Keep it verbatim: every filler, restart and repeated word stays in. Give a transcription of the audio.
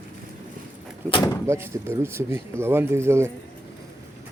Тут, бачите, беруть собі, лаванди взяли.